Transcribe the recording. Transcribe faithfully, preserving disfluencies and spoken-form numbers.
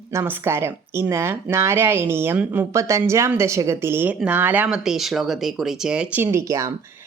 നമസ്കാരം. ഇന്ന് നാരായണീയം മുപ്പത്തഞ്ചാം ദശകത്തിലെ നാലാമത്തെ ശ്ലോകത്തെക്കുറിച്ച് ചിന്തിക്കാം.